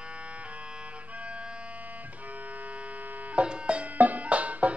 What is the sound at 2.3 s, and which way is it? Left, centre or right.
Music, right.